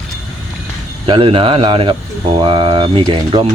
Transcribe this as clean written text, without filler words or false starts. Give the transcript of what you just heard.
จะเลยนะลานะครับ เพราะว่ามีแกงร่ม